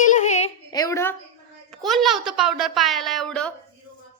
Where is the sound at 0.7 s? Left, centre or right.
Centre.